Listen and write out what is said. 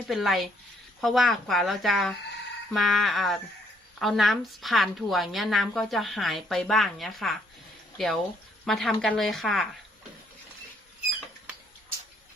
เป็นไร เพราะว่ากว่าเราจะ มา เอาน้ำผ่านถั่วอย่างเงี้ยน้ำก็จะหายไปบ้างเงี้ยค่ะ เดี๋ยวมาทำกันเลยค่ะ